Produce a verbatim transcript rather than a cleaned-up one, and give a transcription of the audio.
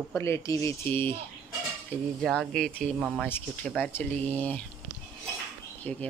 ऊपर लेटी हुई थी, फिर ये जाग गई थी, मामा इसकी उठ के बाहर चली गई हैं क्योंकि।